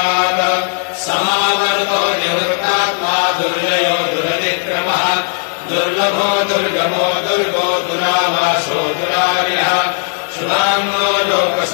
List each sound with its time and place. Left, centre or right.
0.0 s mantra: right
1.1 s chant: centre
4.7 s mantra: right
5.9 s a sound: right
8.1 s mantra: right
10.5 s chant: right